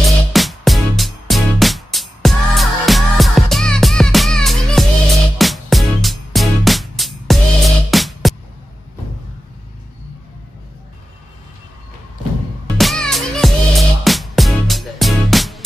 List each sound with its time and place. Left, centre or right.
0.0 s music: centre
12.7 s music: centre